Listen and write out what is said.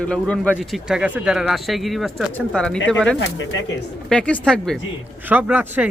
এগুলো উড়নবাজি ঠিকঠাক আছে। যারা রাজশাহী গিরিবাজ চাচ্ছেন তারা নিতে পারেন। থাকবে প্যাকেজ। প্যাকেজ থাকবে। জি। সব রাজশাহী।